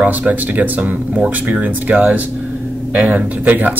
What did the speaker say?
Prospects to get some more experienced guys, and they got